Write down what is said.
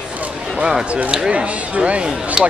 Wow, it's a really strange, it's like